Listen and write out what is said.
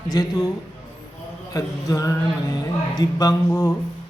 যেহেতু এক ধরনের মানে দিব্যাঙ্গ।